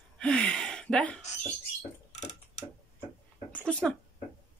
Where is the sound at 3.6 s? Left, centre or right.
Centre.